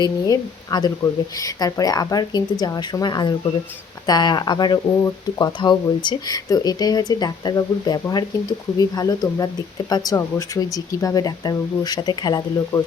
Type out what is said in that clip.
নিয়ে আদর করবে, তারপরে আবার কিন্তু যাওয়ার সময় আদর করবে। তা আবার ও একটু কথাও বলছে। তো এটাই হচ্ছে ডাক্তারবাবুর ব্যবহার কিন্তু খুবই ভালো। তোমরা দেখতে পাচ্ছ অবশ্যই যে কীভাবে ডাক্তারবাবু ওর সাথে খেলাধুলো করছে।